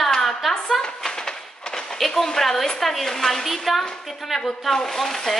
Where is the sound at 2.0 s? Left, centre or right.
Centre.